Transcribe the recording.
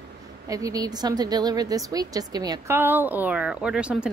If you need something delivered this week, just give me a call or order something.